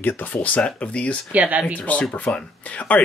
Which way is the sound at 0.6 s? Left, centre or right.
Left.